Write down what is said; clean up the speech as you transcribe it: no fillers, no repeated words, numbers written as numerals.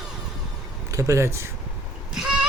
খেপে গেছে।